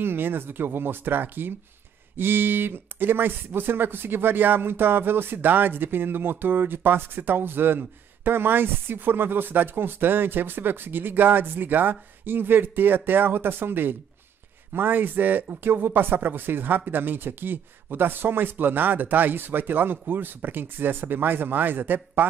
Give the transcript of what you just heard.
Menos do que eu vou mostrar aqui. E ele é mais, você não vai conseguir variar muita velocidade dependendo do motor de passe que você está usando. Então é mais se for uma velocidade constante, aí você vai conseguir ligar, desligar e inverter até a rotação dele. Mas o que eu vou passar para vocês rapidamente aqui, vou dar só uma explanada, tá? Isso vai ter lá no curso, para quem quiser saber mais a mais, até.